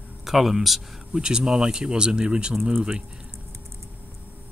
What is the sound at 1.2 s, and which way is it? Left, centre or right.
Speech, centre.